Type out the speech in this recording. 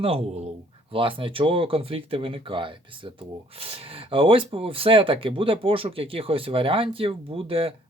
На голову. Власне, чого конфлікти виникають після того. А ось все-таки буде пошук якихось варіантів, буде.